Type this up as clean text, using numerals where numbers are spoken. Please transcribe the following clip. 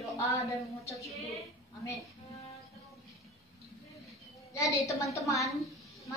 Doa dan mengucap syukur. Amin. Jadi teman-teman,